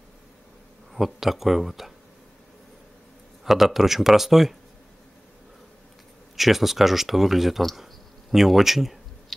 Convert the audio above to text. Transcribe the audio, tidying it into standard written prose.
Вот такой вот. Адаптер очень простой. Честно скажу, что выглядит он не очень.